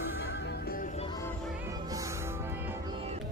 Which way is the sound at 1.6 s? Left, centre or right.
Centre.